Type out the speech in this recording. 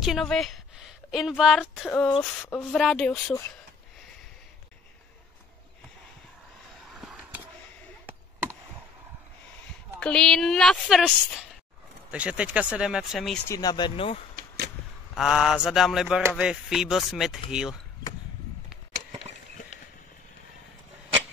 Martinovi invert v radiusu. Clean na first. Takže teďka se jdeme přemístit na bednu a zadám Liborovi Feeble Smith Heel.